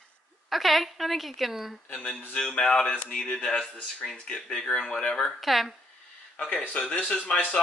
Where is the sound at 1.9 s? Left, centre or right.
Left.